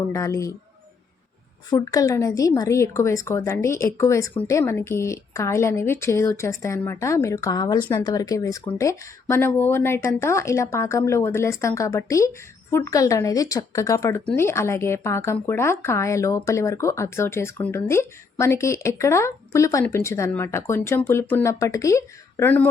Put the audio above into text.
ఉండాలి. Food colour అనేది మరీ ఎక్కువ వేసుకోవద్దండి. ఎక్కువ వేసుకుంటే మనకి కాయలు అనేవి చేదు వచ్చేస్తాయి అన్నమాట. మీరు కావాల్సినంత వరకే వేసుకుంటే మనం ఓవర్ నైట్ అంతా ఇలా పాకంలో వదిలేస్తాం కాబట్టి ఫుడ్ కలర్ అనేది చక్కగా పడుతుంది. అలాగే పాకం కూడా కాయ లోపలి వరకు అబ్జర్వ్ చేసుకుంటుంది. మనకి ఎక్కడ పులుపు అనిపించదు అనమాట. కొంచెం పులుపు ఉన్నప్పటికీ 2-3